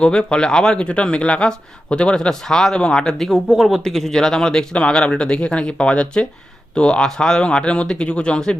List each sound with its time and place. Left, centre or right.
0.0 s speech: centre